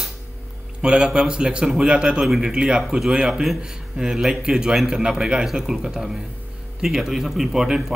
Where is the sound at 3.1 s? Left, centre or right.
Centre.